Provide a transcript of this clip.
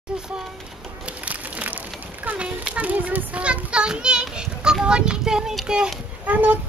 さん。ごめん、ちょっとね、ここに。乗ってみて、あ、乗っ